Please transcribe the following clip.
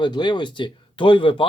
Справедливості той випадок.